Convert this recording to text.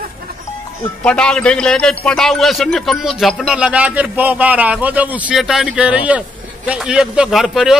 वो पटाख ढेंग ले गई, पड़ा हुआ से निकम्मो झपना लगा कर बोगार आगो। जब उस सेठानी कह रही है कि एक तो घर पर।